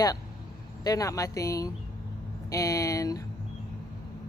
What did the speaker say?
Yep, they're not my thing. And